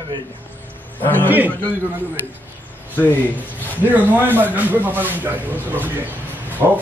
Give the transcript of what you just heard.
De ella. Yo digo una de ella. Sí. Digo, no es más, yo no soy papá del muchacho, yo se lo crié.